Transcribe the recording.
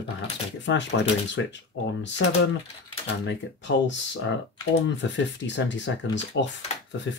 Perhaps make it flash by doing switch on 7 and make it pulse on for 50 centiseconds, off for 50